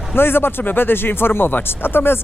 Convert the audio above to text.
No i zobaczymy, będę się informować. Natomiast